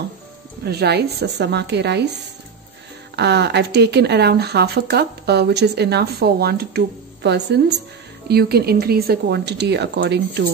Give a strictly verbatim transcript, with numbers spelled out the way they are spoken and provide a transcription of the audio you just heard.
Rice, Samake rice. Uh, I've taken around half a cup, uh, which is enough for one to two persons. You can increase the quantity according to